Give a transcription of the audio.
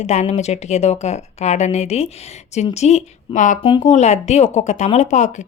దానిమ్మ చెట్టుకి ఏదో ఒక కాడ అనేది చించి కుంకుమలు అద్ది ఒక్కొక్క తమలపాకు.